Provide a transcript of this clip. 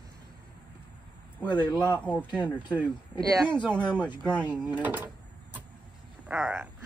Well, they're a lot more tender too. It depends on how much grain, you know. All right.